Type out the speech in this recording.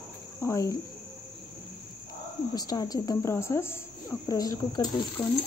Oil. ఇప్పుడు start చేద్దాం process. ఒక ప్రెషర్ కుక్కర్ తీసుకొని.